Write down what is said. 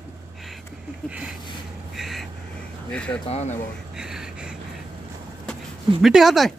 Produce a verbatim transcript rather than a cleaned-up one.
ये शैतान है बहुत। मिट्टी खाता है।